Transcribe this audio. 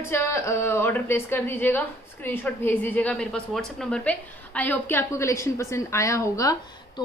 से order place कर दीजिएगा, स्क्रीनशॉट भेज दीजिएगा मेरे पास व्हाट्सएप नंबर पे। I hope कि आपको कलेक्शन पसंद आया होगा।